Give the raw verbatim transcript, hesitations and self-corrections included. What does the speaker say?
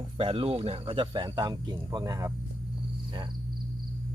แฝนลูกเนี่ยก็จะแฝนตามกิ่งพวกนี้ครับ นะ